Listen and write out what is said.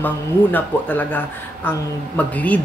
Manguna po talaga ang mag-lead.